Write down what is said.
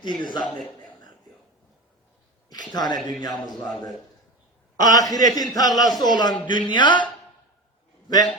Bittiğini zannetmeyenler diyor. İki tane dünyamız vardır. Ahiretin tarlası olan dünya ve